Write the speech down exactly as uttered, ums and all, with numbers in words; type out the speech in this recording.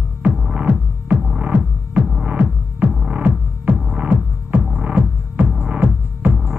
(no speech)